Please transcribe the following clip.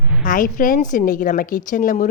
Hi friends, இன்றைக்கி நம்ம கிச்சனில்.